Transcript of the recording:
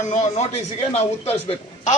ನೋಟಿಸ್ಗೆ ನಾವು ಉತ್ತರಿಸಬೇಕು.